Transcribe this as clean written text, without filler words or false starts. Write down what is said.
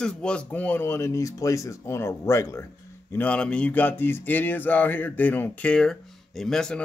This is what's going on in these places on a regular. You know what I mean? You got these idiots out here. They don't care. They messing